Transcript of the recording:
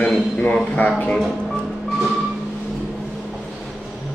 And more parking.